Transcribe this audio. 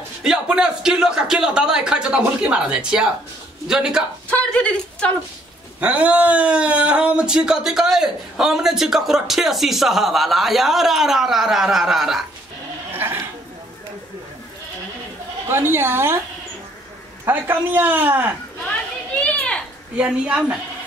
ये अपने किलो का किलो दवाई खाइ छै त हुलकी मारा जाइ छियै। जो निकल। छोड़ दियो दीदी, चलो। हाँ, हम छी कथी कहे, हम नहि छी ककरो ठेसी सह वाला यार। रा रा रा रा रा रा रा। कनिया है कनिया। हां दीदी। यानी आउ ना।